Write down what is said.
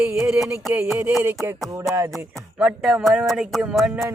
ஏறி நிற்க ஏறி இருக்க கூடாது. மட்ட மறுவனுக்கு மண்ணன்.